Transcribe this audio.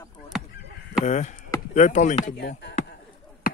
É. E aí, Paulinho, tudo bom?